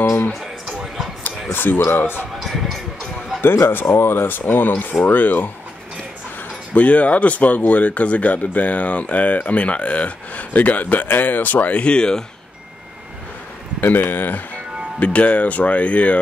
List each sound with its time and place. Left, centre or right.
1.2 s speech: left
2.4 s speech: centre
3.3 s speech: left
6.7 s speech: left
11.8 s speech: left
13.7 s speech: left
15.0 s speech: left